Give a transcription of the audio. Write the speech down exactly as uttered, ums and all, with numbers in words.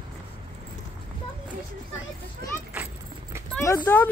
No dobrze.